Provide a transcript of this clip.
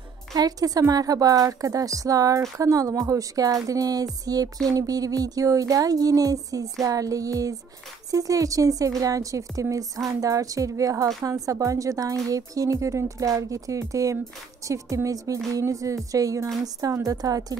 Herkese merhaba arkadaşlar. Kanalıma hoş geldiniz. Yepyeni bir videoyla yine sizlerleyiz. Sizler için sevilen çiftimiz Hande Erçel ve Hakan Sabancı'dan yepyeni görüntüler getirdim. Çiftimiz bildiğiniz üzere Yunanistan'da tatil